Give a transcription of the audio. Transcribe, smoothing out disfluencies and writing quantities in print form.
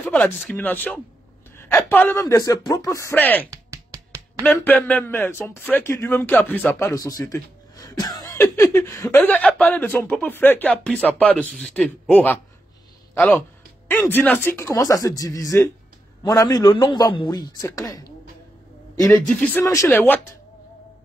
Fait pas la discrimination. Elle parle même de ses propres frères. Même père, même mère. Son frère qui lui-même qui a pris sa part de société. Elle parlait de son propre frère qui a pris sa part de société. Oh, ah. Alors, une dynastie qui commence à se diviser, mon ami, le nom va mourir, c'est clair. Il est difficile même chez les Watts.